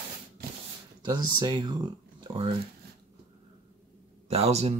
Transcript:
Doesn't say who or 1,000.